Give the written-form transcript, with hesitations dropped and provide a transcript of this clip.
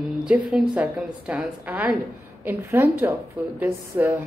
different circumstance and in front of this